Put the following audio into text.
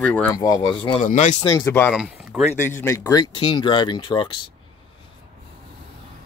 Everywhere in Volvo. It's one of the nice things about them. Great, they just make great team driving trucks.